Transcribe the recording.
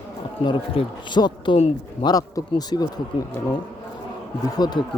আপনার উপরে যত মারাত্মক মুসিবত হোক না কেন, বিপদ হোক।